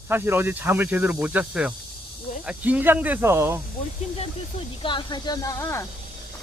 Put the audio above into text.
사실 어제 잠을 제대로 못 잤어요. 왜? 아, 긴장돼서. 뭘 긴장돼서 네가 하잖아.